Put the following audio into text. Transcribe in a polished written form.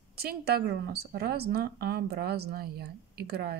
Тень также у нас разнообразная, играет.